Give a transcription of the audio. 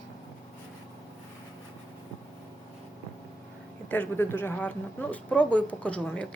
І теж буде дуже гарно. Ну, спробую, покажу вам, як.